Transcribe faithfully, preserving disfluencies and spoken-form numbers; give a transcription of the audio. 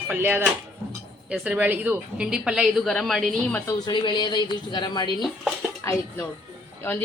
ಪಲ್ಯ ಅದ, ಹೆಸರು ಬೇಳೆ, ಇದು ಹಿಂಡಿ ಪಲ್ಯ, ಇದು ಗರಂ ಮಾಡೀನಿ. ಮತ್ತು ಉಸುಳಿ ಬೇಳೆ ಅದ, ಇದು ಇಷ್ಟು ಗರಂ ಮಾಡೀನಿ. ಆಯ್ತು ನೋಡು. ಒಂದು.